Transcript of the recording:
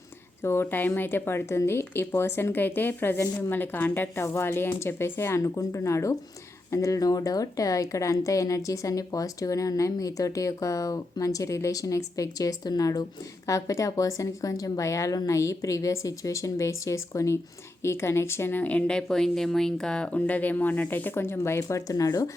So time అయితే పడుతుంది. ఈ పర్సన్కి అయితే ప్రజెంట్ మిమ్మల్ని కాంటాక్ట్ అవ్వాలి అని చెప్పేసి అనుకుంటున్నాడు, అందులో నో డౌట్. ఇక్కడ అంతా ఎనర్జీస్ అన్నీ పాజిటివ్గానే ఉన్నాయి. మీతోటి ఒక మంచి రిలేషన్ ఎక్స్పెక్ట్ చేస్తున్నాడు. కాకపోతే ఆ పర్సన్కి కొంచెం భయాలు ఉన్నాయి, previous situation base చేసుకొని ఈ కనెక్షన్ ఎండ్ అయిపోయిందేమో, ఇంకా ఉండదేమో అన్నట్టయితే కొంచెం భయపడుతున్నాడు.